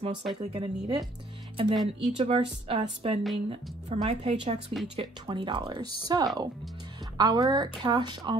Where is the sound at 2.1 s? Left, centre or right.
Right.